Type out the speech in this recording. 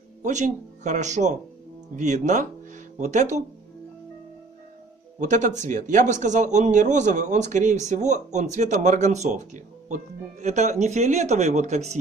Очень хорошо видно вот этот цвет. Я бы сказал, он не розовый, он скорее всего, он цвета марганцовки. Вот это не фиолетовый, вот как